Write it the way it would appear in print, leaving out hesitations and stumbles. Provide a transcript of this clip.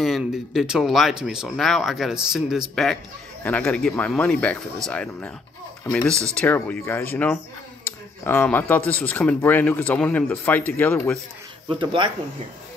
And they totally lied to me. So now I got to send this back, and I got to get my money back for this item now. I mean, this is terrible, you guys, you know? I thought this was coming brand new because I wanted him to fight together with the black one here.